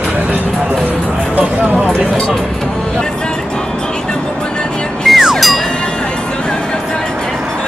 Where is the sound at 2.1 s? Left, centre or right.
Centre.